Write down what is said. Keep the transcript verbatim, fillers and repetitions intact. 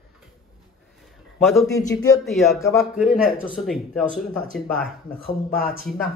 Mọi thông tin chi tiết thì các bác cứ liên hệ cho Xuân Đỉnh theo số điện thoại trên bài là không ba chín năm.